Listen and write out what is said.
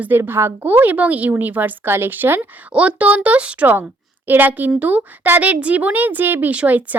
ভাগ্য এবং universe collection অত্যন্ত স্ট্রং। এরা কিন্তু তাদের জীবনে যে বিষয়